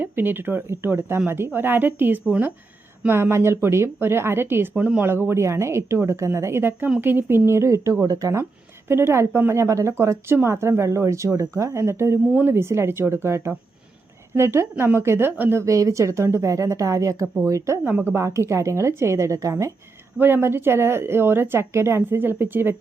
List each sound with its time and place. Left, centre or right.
0.0 s speech: right
3.1 s speech: right
4.7 s speech: centre; by 7.9 s right
8.0 s speech: right
12.3 s speech: right
12.5 s speech: right
17.8 s speech: right
20.1 s speech: right